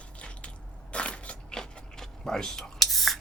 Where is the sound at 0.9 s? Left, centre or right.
Left.